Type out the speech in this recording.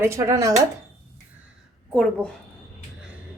6:30 নাগাদ করব।